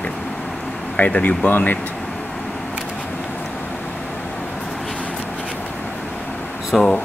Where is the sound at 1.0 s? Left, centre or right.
Left.